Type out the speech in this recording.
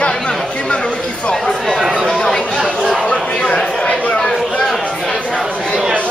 Can you remember Ricky Fox?